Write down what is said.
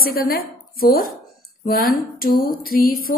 से करना है, 4 1 2 3 4।